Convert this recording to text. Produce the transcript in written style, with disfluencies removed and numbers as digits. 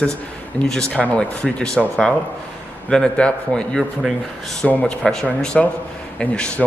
And you just kind of like freak yourself out. Then at that point, you're putting so much pressure on yourself and you're so